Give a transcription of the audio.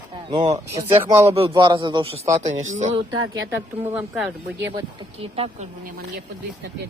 Ну, що цих мало би в два рази довше стати, ніж цих. Ну так, я так тому вам кажу, бо є от такі також вони є по 250.